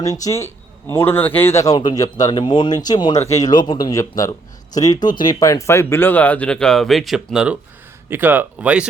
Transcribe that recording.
నుంచి 3.5 కేజీ దాకా ఉంటుంది చెప్తున్నారండి. 3 నుంచి 3.5 కేజీ లోపు ఉంటుంది చెప్తున్నారు. 3 to 3.5 బిలోగా దీని యొక్క వెయిట్ చెప్తున్నారు. ఇక వయసు.